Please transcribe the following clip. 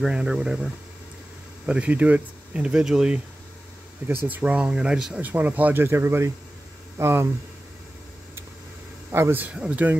grand or whatever. But if you do it individually, I guess it's wrong. And I just want to apologize to everybody. I was doing